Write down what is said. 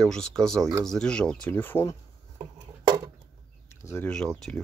Я уже сказал, я заряжал телефон.